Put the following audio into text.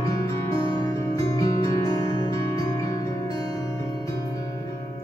(no speech)